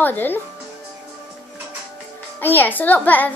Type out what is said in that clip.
Garden. And yeah, it's a lot better.